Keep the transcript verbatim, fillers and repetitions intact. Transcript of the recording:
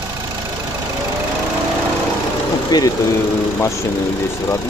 Ну, перед машины весь в родном.